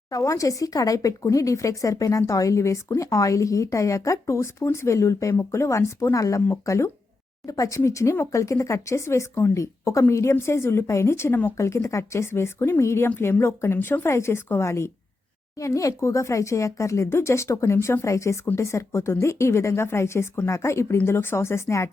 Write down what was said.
Stove on చేసి కడాయి పెట్టుకుని deep ఫ్రైకి సరిపోయినంత ఆయిల్ వేసుకుని ఆయిల్ హీట్ అయ్యాక 2 స్పూన్స్ వెల్లుల్లిపాయ ముక్కలు, 1 స్పూన్ అల్లం ముక్కలు, 2 పచ్చిమిర్చిని ముక్కల కింద కట్ చేసి వేసుకోండి. ఒక మీడియం సైజ్ ఉల్లిపాయని చిన్న ముక్కల కింద కట్ చేసి వేసుకుని మీడియం ఫ్లేమ్లో ఒక్క నిమిషం ఫ్రై చేసుకోవాలి. అన్నీ ఎక్కువగా ఫ్రై చేయక్కర్లేదు, జస్ట్ ఒక నిమిషం ఫ్రై చేసుకుంటే సరిపోతుంది. ఈ విధంగా ఫ్రై చేసుకున్నాక ఇప్పుడు ఇందులో సాసెస్ని యాడ్